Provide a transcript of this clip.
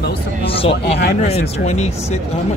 So 126,